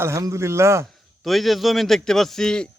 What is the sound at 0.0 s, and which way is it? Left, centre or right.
Speech, right.